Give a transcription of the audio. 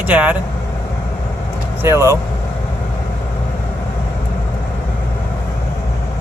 Dad. Say hello.